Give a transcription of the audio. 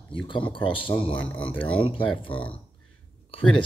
You come across someone on their own platform criticizing.